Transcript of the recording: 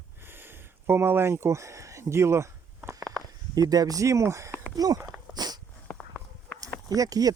Помаленьку діло йде в зиму. Ну, як є.